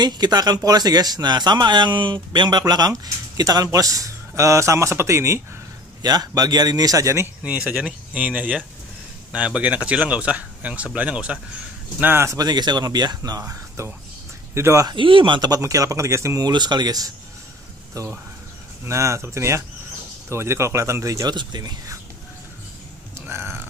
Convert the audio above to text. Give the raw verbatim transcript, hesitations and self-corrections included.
Kita akan poles nih guys. Nah, sama yang yang belakang, kita akan poles uh, sama seperti ini ya. Bagian ini saja nih, ini saja nih, ini, ini aja. Nah, bagian yang kecilnya nggak usah, yang sebelahnya nggak usah. Nah, seperti ini guys ya, kurang lebih ya. Nah, tuh. Ini udah, ih mantap banget, mengkilap banget guys, ini mulus sekali guys. Tuh. Nah, seperti ini ya. Tuh, jadi kalau kelihatan dari jauh tuh seperti ini. Nah.